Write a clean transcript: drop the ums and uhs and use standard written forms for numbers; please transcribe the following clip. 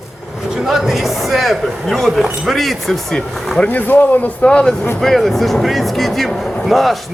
Починати із себе, люди, зберіться всі. Організовано стали, зробили. Це ж український дім наш.